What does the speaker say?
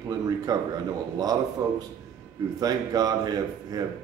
In recovery. I know a lot of folks who, thank God, have